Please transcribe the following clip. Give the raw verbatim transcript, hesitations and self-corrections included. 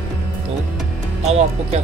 तो अब आपको क्या।